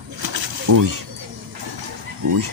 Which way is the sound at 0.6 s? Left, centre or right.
Right.